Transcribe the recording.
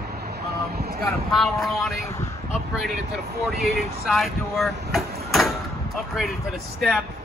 It's got a power awning, upgraded it to the 48-inch side door, upgraded it to the step.